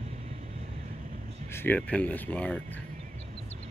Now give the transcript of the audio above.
She gotta pin this mark.